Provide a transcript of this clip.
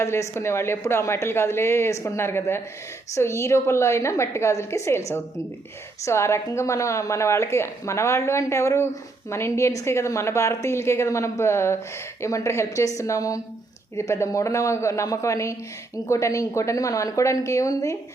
గాజులు వేసుకునే వాళ్ళు ఎప్పుడు ఆ మెటల్ గాజులే వేసుకుంటున్నారు కదా. సో ఈ రూపంలో అయినా మట్టి గాజులకి సేల్స్ అవుతుంది. సో ఆ రకంగా మనం మన వాళ్ళకి, మన వాళ్ళు అంటే ఎవరు, మన ఇండియన్స్కే కదా, మన భారతీయులకే కదా మనం ఏమంటారు హెల్ప్ చేస్తున్నాము. ఇది పెద్ద మూఢనమ్మకం అని ఇంకోటని ఇంకోటని మనం అనుకోవడానికి ఏముంది.